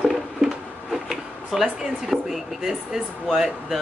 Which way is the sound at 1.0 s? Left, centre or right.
Centre.